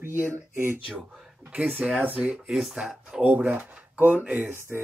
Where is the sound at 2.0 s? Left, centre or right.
Right.